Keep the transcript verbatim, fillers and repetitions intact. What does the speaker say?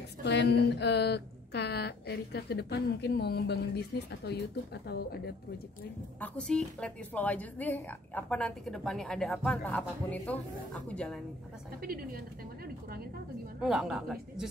Plan eh, Kak Erika ke depan mungkin mau ngembangin bisnis atau YouTube atau ada project lain? Aku sih let it flow aja deh, apa nanti kedepannya ada apa, entah apapun itu aku jalani. Apa saya? Tapi di dunia entertainmentnya dikurangin kan atau gimana? Enggak, enggak, enggak.